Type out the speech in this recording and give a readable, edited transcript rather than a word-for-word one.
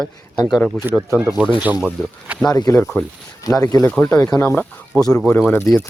অ্যাঙ্কারের ভুসিটা অত্যন্ত প্রোটিন সমৃদ্ধ। নারিকেলের খোলটাও এখানে আমরা প্রচুর পরিমাণে দিয়ে।